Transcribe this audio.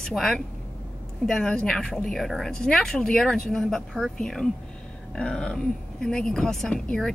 Sweat than those natural deodorants. Those natural deodorants are nothing but perfume, and they can cause some